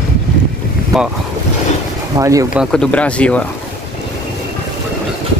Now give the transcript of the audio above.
Ó, olha o Banco do Brasil, ó.